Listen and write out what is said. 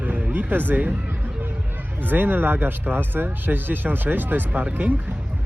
Lippesee, Sennelager Straße 66, to jest parking.